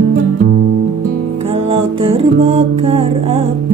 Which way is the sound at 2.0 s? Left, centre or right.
Centre.